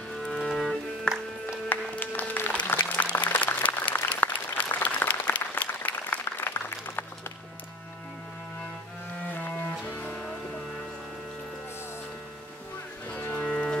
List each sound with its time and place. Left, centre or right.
0.4 s music: centre
1.7 s music: left
4.7 s applause: left
9.9 s music: left
13.4 s music: centre